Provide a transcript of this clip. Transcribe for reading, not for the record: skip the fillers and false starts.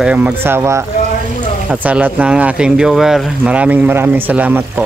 Kayong magsawa. At sa lahat ng aking viewer, maraming maraming salamat po.